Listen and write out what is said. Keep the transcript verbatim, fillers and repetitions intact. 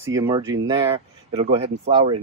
See emerging there. It'll go ahead and flower in.